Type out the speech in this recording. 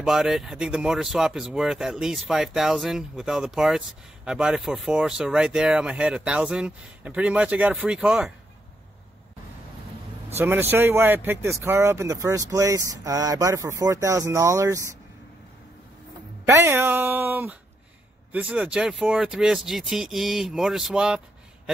Bought it. I think the motor swap is worth at least 5,000 with all the parts. I bought it for 4, so right there I'm ahead 1,000, and pretty much I got a free car. So I'm going to show you why I picked this car up in the first place. I bought it for $4,000. Bam! This is a Gen 4 3S GTE motor swap.